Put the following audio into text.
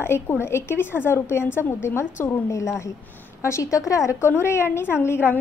एकूण 21,000 रुपयांचा मुद्देमाल चोरून नेला आहे, अशी तक्रार कनुरे यांनी सांगली ग्रामीण.